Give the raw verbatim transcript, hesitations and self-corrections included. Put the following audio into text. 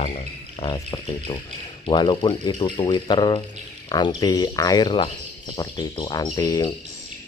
Nah, seperti itu. Walaupun itu tweeter anti air lah, seperti itu, anti.